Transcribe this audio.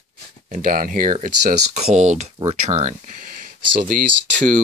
And down here it says cold return. So these two